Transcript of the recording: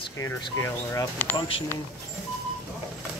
Scanner scale are up and functioning.